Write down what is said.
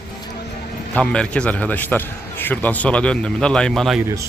Tam merkez arkadaşlar. Şuradan sola döndüğümde Layman'a giriyorsun.